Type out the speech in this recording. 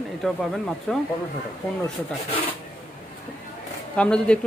এটাও পাবেন মাত্র 1500 টাকা। তো আমরা যদি একটু